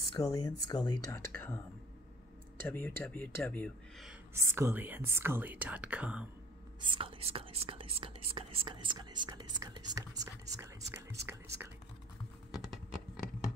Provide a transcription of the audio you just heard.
ScullyandScully.com. www.scullyandscully.com. Scully, Scully, Scully, Scully, Scully, Scully, Scully, Scully, Scully, Scully, Scully, Scully, Scully, Scully, Scully.